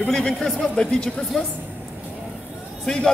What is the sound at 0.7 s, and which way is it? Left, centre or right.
Speech, centre.